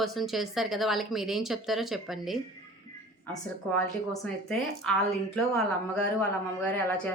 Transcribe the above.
కోసం చేస్తారు కదా, వాళ్ళకి మీరేం చెప్తారో చెప్పండి. అసలు క్వాలిటీ కోసం అయితే వాళ్ళ ఇంట్లో వాళ్ళ అమ్మగారు వాళ్ళ అమ్మమ్మగారు ఎలా.